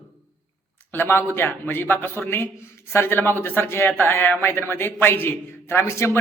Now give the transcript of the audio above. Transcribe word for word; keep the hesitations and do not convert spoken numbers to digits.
ला मागू द्या, म्हणजे बकासूरने सर्जाला मागू द्या, सर्जा ह्या ह्या मैदानामध्ये पाहिजे. तर आम्ही शंभर.